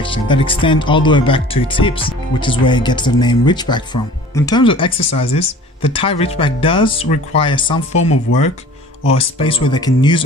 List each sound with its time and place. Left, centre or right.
0.0 s speech: centre
8.3 s speech: left
9.0 s speech: centre